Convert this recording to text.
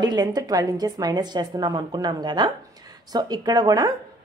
Length 12 inches minus చేస్తున్నాం అనుకున్నాం కదా. సో ఇక్కడ కూడా